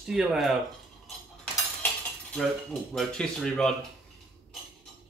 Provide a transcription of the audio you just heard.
Steal our rotisserie rod.